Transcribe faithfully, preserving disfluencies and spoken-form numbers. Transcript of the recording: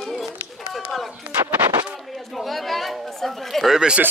Oui, mais c'est